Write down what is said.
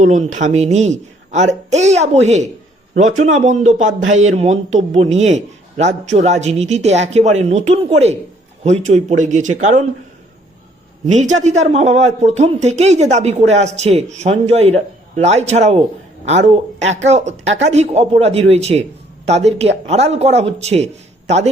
আন্দোলন থামেনি। আর এই আবহে রচনা বন্দ্যোপাধ্যায়ের মন্তব্য নিয়ে রাজ্য রাজনীতিতে একেবারে নতুন করে হইচই পড়ে গিয়েছে। কারণ নির্যাতিতার মা বাবা প্রথম থেকেই যে দাবি করে আসছে, সঞ্জয় রায় ছাড়াও আরও একাধিক অপরাধী রয়েছে, তাদেরকে আড়াল করা হচ্ছে, তাদের।